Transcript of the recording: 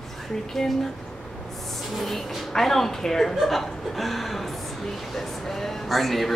Freaking sleek. I don't care how sleek this is. Our neighbor.